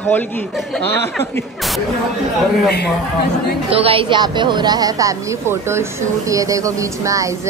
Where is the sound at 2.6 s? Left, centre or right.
Left.